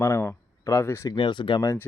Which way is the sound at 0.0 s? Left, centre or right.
Left.